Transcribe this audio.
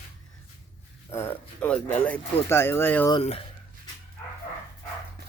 Magla-live po tayo ngayon.